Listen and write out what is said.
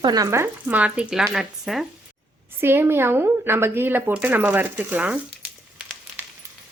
இப்போ நம்ம மாற்றிக்கலாம் நட்ஸை. சேமியாவும் நம்ம கீழே போட்டு நம்ம வறுத்துக்கலாம்.